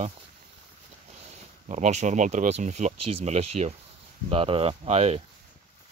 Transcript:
Normal și normal trebuia să-mi fi luat cizmele și eu. Dar aia e.